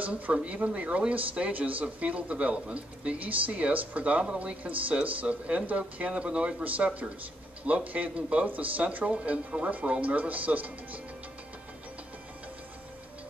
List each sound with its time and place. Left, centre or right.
0.0 s speech: right